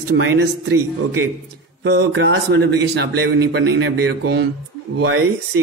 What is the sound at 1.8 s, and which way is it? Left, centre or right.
Speech, right.